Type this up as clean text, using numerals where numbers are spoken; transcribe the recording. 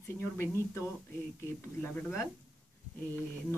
Señor Benito, que pues la verdad.